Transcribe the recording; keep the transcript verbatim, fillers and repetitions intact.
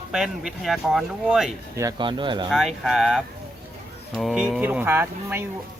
เป็นวิทยากรด้วย พยากรณ์ด้วยเหรอ ใช่ครับ โอ้ ที่ที่ลูกค้าที่ไม่